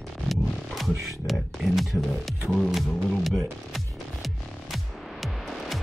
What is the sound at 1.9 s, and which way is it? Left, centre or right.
Speech, left.